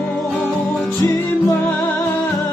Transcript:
오지 마.